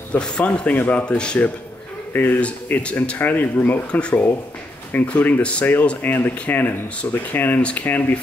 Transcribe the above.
The fun thing about this ship is it's entirely remote control, including the sails and the cannons. So the cannons can be